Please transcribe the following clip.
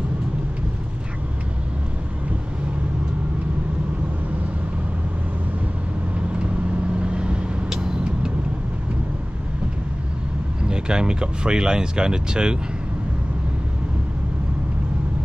Again, we've got 3 lanes going to 2.